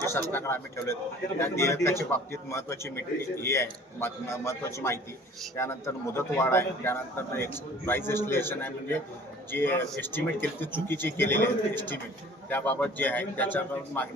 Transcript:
शासनाकडे आम्ही ठेवले. त्या देयकाच्या बाबतीत महत्त्वाची मीटिंग ही आहे, महत्त्वाची माहिती. त्यानंतर मुदतवाढ आहे. त्यानंतर प्राईस एस्केलेशन आहे, म्हणजे जे एस्टिमेट केले ते चुकीचे केलेले आहेत एस्टिमेट, त्याबाबत जे आहे त्याच्याबाबत मागणी.